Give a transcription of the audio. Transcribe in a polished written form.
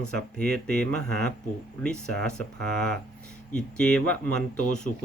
sabbe te mahāpurisāsabhā. Iccevamanto